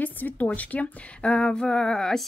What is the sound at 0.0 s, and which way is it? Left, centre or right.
Speech, left.